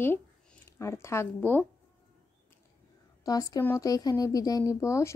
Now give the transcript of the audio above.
আর থাকবো। তো আজকের মতো এখানে বিদায় নিব।